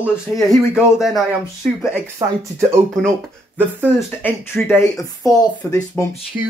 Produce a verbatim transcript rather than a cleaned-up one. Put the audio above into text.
Here, here we go then. I am super excited to open up the first entry day of four for this month's huge.